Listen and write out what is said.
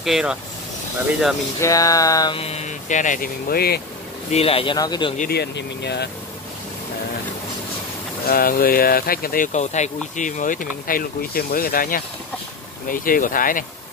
Ok rồi. Và bây giờ mình sẽ xe này thì mình mới đi lại cho nó cái đường dây điện, thì mình người khách người ta yêu cầu thay của IC mới thì mình thay luôn của IC mới người ta nhé. IC của Thái này.